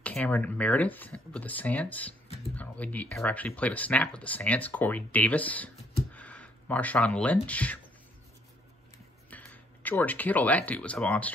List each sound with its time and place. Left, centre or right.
0.0 s speech: centre
6.1 s a sound: centre
7.4 s speech: centre
9.3 s speech: centre